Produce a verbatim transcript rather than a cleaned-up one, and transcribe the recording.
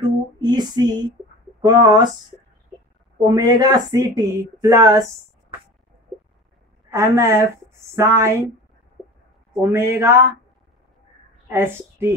To E C cos omega C T plus M F sine omega S T.